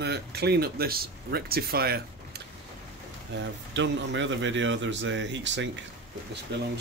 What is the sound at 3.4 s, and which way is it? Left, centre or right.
A man's voice, right.